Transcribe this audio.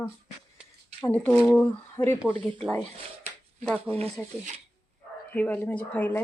आणि तो रिपोर्ट घेतला आहे दाखवण्यासाठी. ही वाली माझी फाईल आहे.